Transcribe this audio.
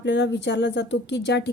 आपल्याला विचारला जातो की ज्या.